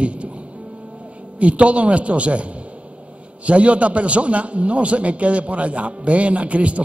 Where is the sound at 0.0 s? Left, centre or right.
Right.